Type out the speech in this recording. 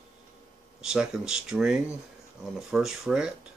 The second string on the first fret.